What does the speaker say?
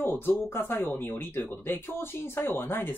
増加作用によりということで、強心作用はないです。